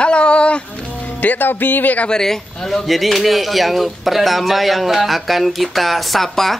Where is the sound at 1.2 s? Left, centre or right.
Left.